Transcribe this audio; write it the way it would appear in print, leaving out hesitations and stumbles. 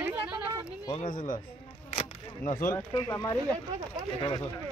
Pónganselas. Una azul. Azul, amarilla. Otra azul.